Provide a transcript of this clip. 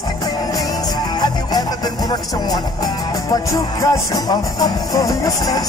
Have you ever been worked on? By two guys who are up for your snatch.